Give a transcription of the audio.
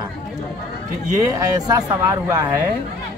कि ये ऐसा सवार हुआ है।